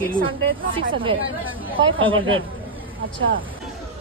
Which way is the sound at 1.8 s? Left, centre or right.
Centre.